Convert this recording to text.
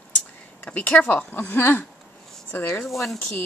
Gotta be careful. So there's one key.